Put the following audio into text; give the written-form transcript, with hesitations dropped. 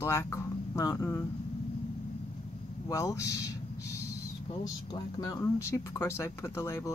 Black Mountain Welsh Black Mountain sheep. Of course, I put the label.